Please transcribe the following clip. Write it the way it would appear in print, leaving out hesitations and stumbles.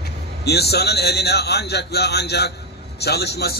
İnsanın eline ancak ve ancak çalışması.